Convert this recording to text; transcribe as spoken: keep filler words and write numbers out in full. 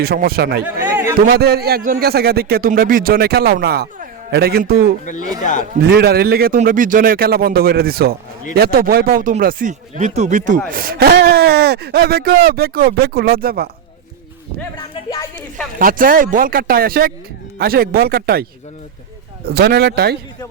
সমস্যা নাই। তোমাদের একজন গেছে গা দেখে তোমরা বিশ জনে খেলাও না, এটা কিন্তু লিডার, এর লেগে তোমরা বিশ জনে খেলা বন্ধ করে দিছো। এত ভয় পাও তোমরা। সি বিতু বিতু, হ্যাঁ বেকো বেকো বেকো লজ্জা পা। আচ্ছা এই বল কাটটাই আশেক, আশেক বল কাটটাই জনেলেরটাই।